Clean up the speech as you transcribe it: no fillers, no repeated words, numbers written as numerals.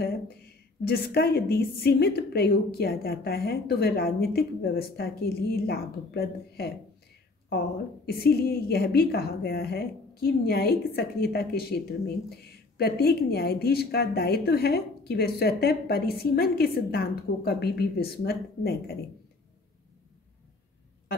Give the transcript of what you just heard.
है जिसका यदि सीमित प्रयोग किया जाता है तो वह राजनीतिक व्यवस्था के लिए लाभप्रद है। और इसीलिए यह भी कहा गया है कि न्यायिक सक्रियता के क्षेत्र में प्रत्येक न्यायाधीश का दायित्व है कि वह स्वतः परिसीमन के सिद्धांत को कभी भी विस्मृत न करे।